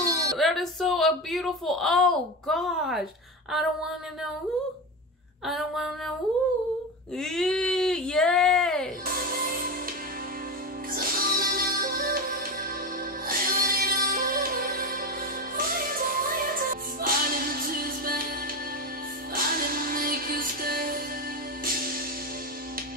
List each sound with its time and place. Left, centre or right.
0.0 s a sound: right
0.4 s speech: centre
5.5 s speech: centre
7.2 s speech: centre
9.0 s music: right
11.0 s music: right
19.3 s music: right